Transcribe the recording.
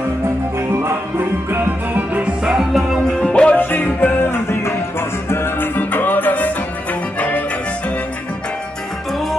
Lá pro canto do salão, vou gingando e encostando coração com coração.